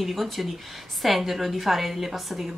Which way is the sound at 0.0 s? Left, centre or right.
Centre.